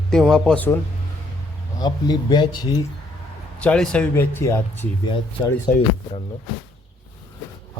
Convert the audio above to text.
तेव्हापासून आपली बॅच ही 40वी बॅचची, आजची बॅच 40वी मित्रांनो.